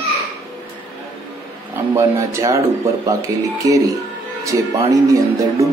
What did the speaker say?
આંબાના ઝાડ ઉપર પાકેલી કેરી જે પાણીની અંદર ડૂબી.